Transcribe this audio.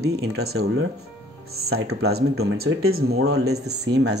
the intracellular cytoplasmic domain. So it is more or less the same as